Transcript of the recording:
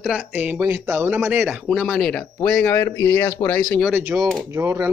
En buen estado. Una manera. Pueden haber ideas por ahí, señores. Yo realmente.